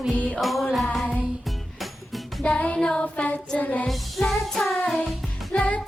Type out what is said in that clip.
Alveoli Dinoflagellate และไทและ